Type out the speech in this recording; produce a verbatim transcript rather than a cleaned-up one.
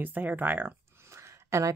Use the hair dryer. And I